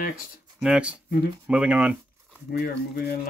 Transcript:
Next. Next. Moving on. We are moving along.